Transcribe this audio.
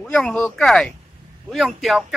有用和解，有用调解。